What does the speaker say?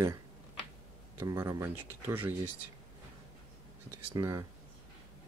Там барабанчики тоже есть. Соответственно,